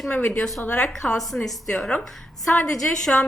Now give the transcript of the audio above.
Videosu olarak kalsın istiyorum. Sadece şu an